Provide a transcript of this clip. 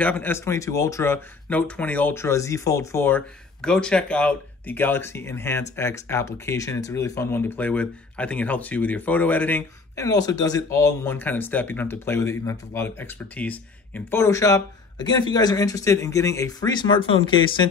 You have an S22 Ultra, Note 20 Ultra, Z Fold 4, go check out the Galaxy Enhance X application. It's a really fun one to play with. I think it helps you with your photo editing, and it also does it all in one kind of step. You don't have to play with it. You don't have to have a lot of expertise in Photoshop. Again, if you guys are interested in getting a free smartphone case sent